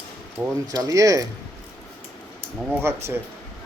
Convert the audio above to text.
Phone চালিয়ে মোমো খাচ্ছে।